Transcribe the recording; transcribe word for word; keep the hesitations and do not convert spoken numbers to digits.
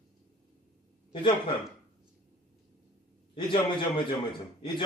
Идем к нам. Идем, идем, идем, идем. Идем.